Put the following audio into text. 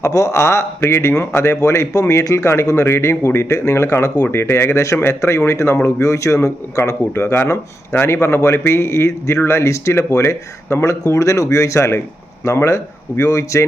അപ്പോൾ ആ റീഡിങ്ങും അതേപോലെ ഇപ്പോൾ മീറ്ററിൽ കാണിക്കുന്ന റീഡിങ്ങും കൂടിയിട്ട് നിങ്ങൾ കണക്ക് കൂട്ടിയിട്ട് ഏകദേശം എത്ര യൂണിറ്റ് നമ്മൾ ഉപയോഗിച്ചു എന്ന് കണക്ക് കൂട്ടുക. കാരണം ഞാനീ പറഞ്ഞ പോലെ ഇപ്പോൾ ഈ ഇതിലുള്ള ലിസ്റ്റിലെ പോലെ നമ്മൾ കൂടുതൽ ഉപയോഗിച്ചാൽ നമ്മൾ ഉപയോഗിച്ചതിന്.